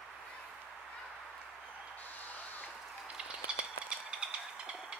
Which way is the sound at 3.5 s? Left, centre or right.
Right.